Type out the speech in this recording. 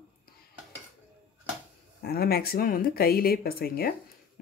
அதனால் மேக்ஸிமம் வந்து கையிலே பிசைங்க.